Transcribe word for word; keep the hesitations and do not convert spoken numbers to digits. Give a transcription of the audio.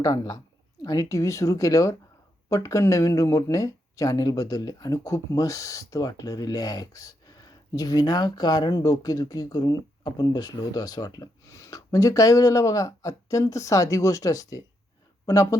आणला आणि T V सुरू केल्यावर पटकन नवीन रिमोटने चॅनेल बदलले आणि खूप मस्त वाटलं, रिलॅक्स. म्हणजे विनाकारण डोकेदुखी करून आपण बसलो होतो असं वाटलं. म्हणजे काही वेळेला बघा, अत्यंत साधी गोष्ट असते, पण आपण.